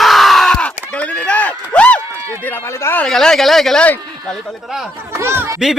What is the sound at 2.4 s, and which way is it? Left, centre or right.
Speech, left.